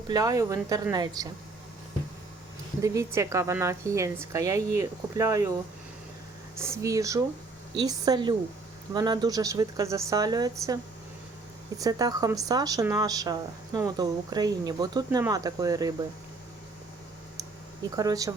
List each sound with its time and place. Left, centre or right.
0.1 s a woman's voice: centre
2.8 s a woman's voice: centre
6.6 s a woman's voice: centre
11.8 s a woman's voice: centre
17.9 s a woman's voice: centre